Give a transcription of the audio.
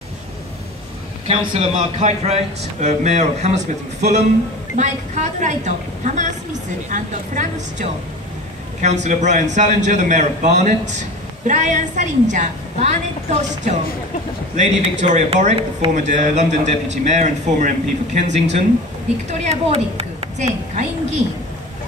Councillor Mark Cartwright, Mayor of Hammersmith and Fulham. マイク・カートライト、ハマースミスフラム市長。 Councillor Brian Salinger, the Mayor of Barnet. ブライアン・サリンジャー、バーネット市長。 Lady Victoria Borick, the former London Deputy Mayor and former MP for Kensington. ビクトリア・ボーリック、前下院議員。